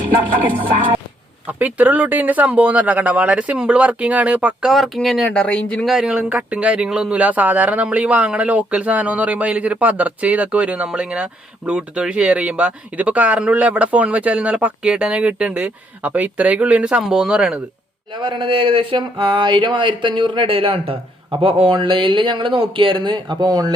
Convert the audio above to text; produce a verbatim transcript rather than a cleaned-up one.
അപ്പൊ ഇത്ര ഉള്ളൂ ഇതിന്റെ സംഭവം എന്ന് പറഞ്ഞാൽ. കണ്ട, വളരെ സിമ്പിൾ വർക്കിംഗ് ആണ്, പക്ക വർക്കിംഗ് തന്നെയാണ്. റേഞ്ചിനും കാര്യങ്ങളും കട്ടും കാര്യങ്ങളും ഒന്നുമില്ല. സാധാരണ നമ്മൾ ഈ വാങ്ങണ ലോക്കൽ സാധനം എന്ന് പറയുമ്പോൾ അതിൽ ചെറിയ പതർച്ച ഇതൊക്കെ വരും നമ്മളിങ്ങനെ ബ്ലൂടൂത്ത് വഴി ഷെയർ ചെയ്യുമ്പോൾ. ഇതിപ്പോ കാറിന്റെ ഉള്ളിൽ എവിടെ ഫോൺ വെച്ചാലും നല്ല പക്കയായിട്ട് തന്നെ കിട്ടുന്നുണ്ട്. അപ്പൊ ഇത്രയൊക്കെ ഉള്ളൂ ഇതിന്റെ സംഭവം എന്ന് പറയണത്. വില പറയണത് ഏകദേശം ആയിരം ആയിരത്തഞ്ഞൂറിന് ഇടയിലാണ് കേട്ടോ. അപ്പോൾ ഓൺലൈനിൽ ഞങ്ങൾ നോക്കിയായിരുന്നു. അപ്പോൾ ഓൺലൈൻ.